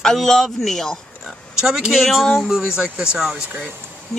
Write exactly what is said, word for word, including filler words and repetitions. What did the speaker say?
I love Neil. Yeah. Chubby kids Neil, in movies like this are always great.